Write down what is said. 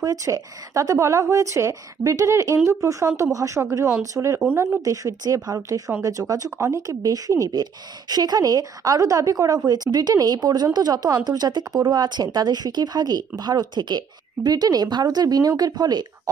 হয়েছে, তাতে বলা হয়েছে, ব্রিটেনের ইন্দো প্রশান্ত মহাসাগরীয় অঞ্চলের অন্যান্য দেশের চেয়ে ভারতের সঙ্গে যোগাযোগ অনেক বেশি নিবিড়। সেখানে আরও দাবি করা হয়েছে, ব্রিটেনে এই পর্যন্ত যত আন্তর্জাতিক পড়ুয়া আছেন তাদের সিকিভাগই ভারত থেকে। ব্রিটেনে ভারতের বিনিয়োগের ফলে।